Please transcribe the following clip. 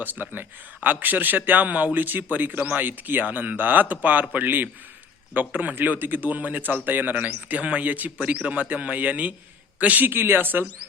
बसणार नाही. अक्षरशः त्या माऊलीची परिक्रमा इतकी आनंदात पार पडली. डॉक्टर म्हटले होते की 2 महिने चालता येणार नाही. त्या मैयाची परिक्रमा त्या मैयानी कशी केली असेल?